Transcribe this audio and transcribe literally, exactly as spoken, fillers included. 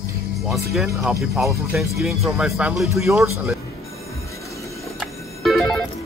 Once again, happy powerful Thanksgiving from my family to yours. And